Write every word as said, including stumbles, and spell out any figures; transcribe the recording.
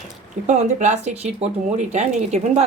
இப்போ வந்து plastic sheet போட்டு மூடிட்டேன். நீங்கள் டிஃபன் பாக்ஸ்.